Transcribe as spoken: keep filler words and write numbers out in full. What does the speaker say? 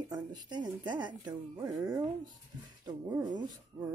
Understand that the worlds, the worlds were.